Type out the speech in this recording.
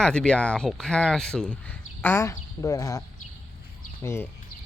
CBR 650 R ด้วยนะฮะ นี่